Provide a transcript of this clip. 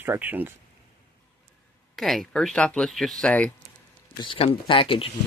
Instructions. Okay, first off, let's just say this comes packaged.